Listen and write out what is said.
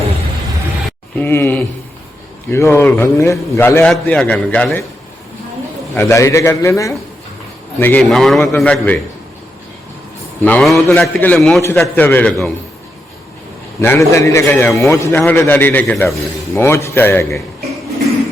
কি খবর ভাগ্নে? গালে হাত দেওয়া কেন গালে? আর দাড়িটা কাটলে না নাকি মামার মতন রাখবে? মামার মতন রাখতে গেলে মোচ রাখতে হবে এরকম, নাহলে দাড়ি রাখা যায়। মোচ না হলে দাড়ি রেখে লাভ নেই, মোচ চাই আগে।